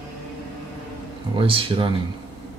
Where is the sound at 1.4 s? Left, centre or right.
Centre.